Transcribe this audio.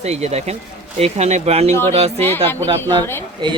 এই যে দেখেন, এখানে ব্র্যান্ডিং করা আছে। তারপর আপনার এই যে।